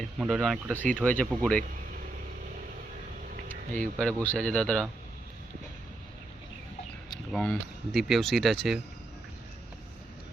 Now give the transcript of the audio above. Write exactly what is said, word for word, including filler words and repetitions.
মোটামুটি অনেক কটা সিট হয়েছে পুকুরে। এই উপরে বসে আছে দাদারা এবং দ্বীপেও সিট আছে।